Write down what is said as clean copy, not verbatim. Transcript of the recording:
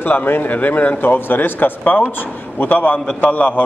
بتطلع من ال remnant of the Rathke's pouch، وطبعا بتطلع.